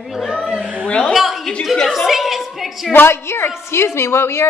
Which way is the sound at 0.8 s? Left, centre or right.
Left.